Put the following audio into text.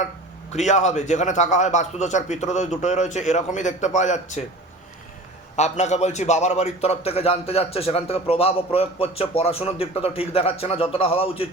ক্রিয়া হবে, যেখানে থাকা হয় বাস্তুদোষ আর পিতৃদোষ দুটোই রয়েছে, এরকমই দেখতে পাওয়া যাচ্ছে। আপনাকে বলছি বাবার বাড়ির তরফ থেকে জানতে যাচ্ছে, সেখান থেকে প্রভাব ও প্রয়োগ করছে। পড়াশোনার দিকটা তো ঠিক দেখাচ্ছে না যতটা হওয়া উচিত।